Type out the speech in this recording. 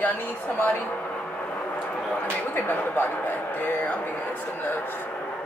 Y'all need somebody? No. I mean, we can dump the body back there. I mean, it's enough.